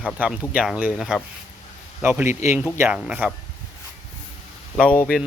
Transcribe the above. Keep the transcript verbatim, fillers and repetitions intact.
ครับทำทุกอย่างเลยนะครับ เราผลิตเองทุกอย่างนะครับ เราเป็น